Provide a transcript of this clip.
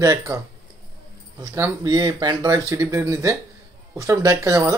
Deck का। उस time ये pen drive CD player नहीं थे, उस टाइम डेक का जमाना था।